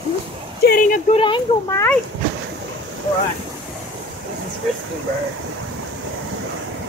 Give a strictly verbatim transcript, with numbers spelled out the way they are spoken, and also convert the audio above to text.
Getting a good angle, mate. All right. This is risky, bro.